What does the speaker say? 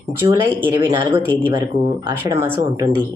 July 24వ తేదీ వరకు ఆషాఢమాసం ఉంటుంది.